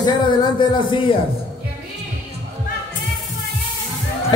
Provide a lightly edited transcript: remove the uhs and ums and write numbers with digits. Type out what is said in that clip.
Adelante de las sillas.